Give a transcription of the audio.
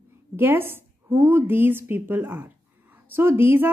Guess who these people are. So these are